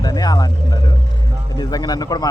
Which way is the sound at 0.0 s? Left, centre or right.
Centre.